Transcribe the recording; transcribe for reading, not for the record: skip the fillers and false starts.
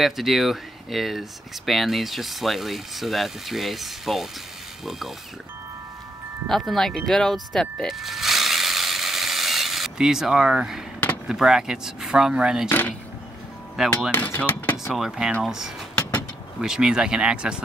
We have to do is expand these just slightly so that the 3/8 bolt will go through. Nothing like a good old step bit. These are the brackets from Renogy that will let me tilt the solar panels, which means I can access